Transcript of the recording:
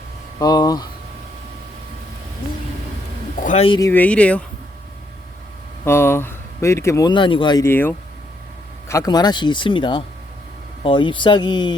과일이 왜 이래요? 왜 이렇게 못난이 과일이에요? 가끔 하나씩 있습니다. 잎사귀.